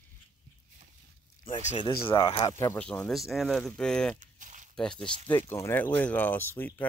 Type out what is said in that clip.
Like I said, this is our hot peppers on this end of the bed. That's the stick on that way is all sweet pepper.